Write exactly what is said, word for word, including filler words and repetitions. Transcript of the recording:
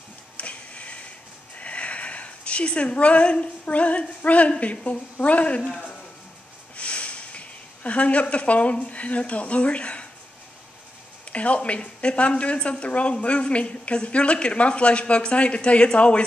She said, run, run, run, people, run. I hung up the phone and I thought, Lord, help me. If I'm doing something wrong, move me. 'Cause if you're looking at my flesh, folks, I hate to tell you, it's always